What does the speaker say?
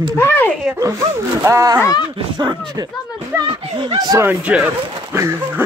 Hey! Ah, Sun chip. Sun chip.